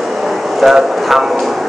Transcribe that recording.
จะทำ